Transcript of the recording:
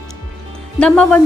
ನಮ್ಮ ಒಂದು.